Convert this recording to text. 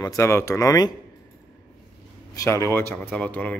המצב האוטונומי. אפשר לראות שהמצב האוטונומי.